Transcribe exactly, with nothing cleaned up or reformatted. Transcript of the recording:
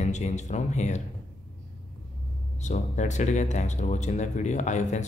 Change from here. So that's it guys, thanks for watching the video. I hope.